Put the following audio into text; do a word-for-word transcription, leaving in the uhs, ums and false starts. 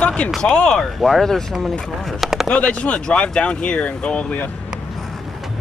Fucking car. Why are there so many cars? No, they just want to drive down here and go all the way up.